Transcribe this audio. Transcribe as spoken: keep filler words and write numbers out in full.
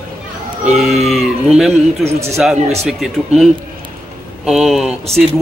E nou menm, nou toujou di sa, nou respekte tout moun. Se.